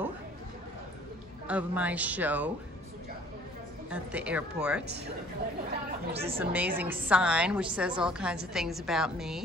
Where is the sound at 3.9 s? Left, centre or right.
Centre.